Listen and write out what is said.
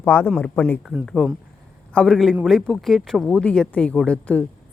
பாதம் அர்ப்பணிக்கின்றோம். அவர்களின் உழைப்புக்கேற்ற ஊதியத்தை கொடுத்து.